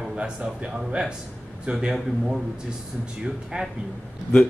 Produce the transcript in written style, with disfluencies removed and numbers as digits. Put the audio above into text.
Less of the ROS, so they'll be more resistant to cadmium. The